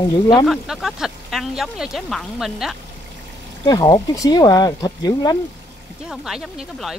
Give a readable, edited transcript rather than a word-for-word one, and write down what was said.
Dữ lắm. Nó có thịt ăn giống như trái mận mình đó. Cái hột chút xíu à, thịt dữ lắm. Chứ không phải giống như cái loại.